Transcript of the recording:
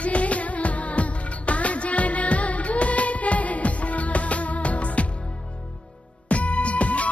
आ जाना अब तरसा।